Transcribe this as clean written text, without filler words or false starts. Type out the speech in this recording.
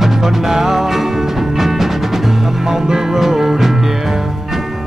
But for now, I'm on the road again.